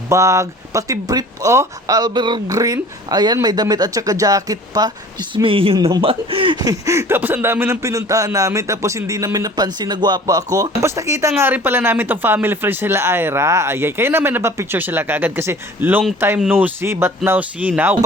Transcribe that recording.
Bag, pati brief, oh, Albert Green. Ayan, may damit at saka jacket pa. Diyos mio naman. Tapos ang dami ng pinuntahan namin, tapos hindi namin napansin na gwapo ako. Tapos nakita nga rin pala namin itong family friends sila Ira. Ayan, kaya naman napapicture sila kaagad kasi long time no see but now see now.